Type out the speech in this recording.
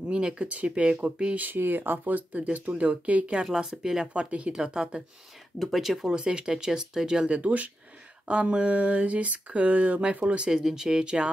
Mine cât și pe copii și a fost destul de ok, chiar lasă pielea foarte hidratată după ce folosește acest gel de duș. Am zis că mai folosesc din ceea ce am.